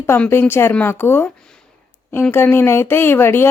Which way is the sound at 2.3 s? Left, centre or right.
Left.